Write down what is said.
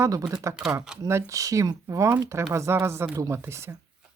Буде така: над чим вам треба зараз задуматися?